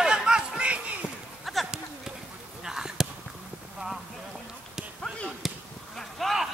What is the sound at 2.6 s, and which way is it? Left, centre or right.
Basketball bounce, centre.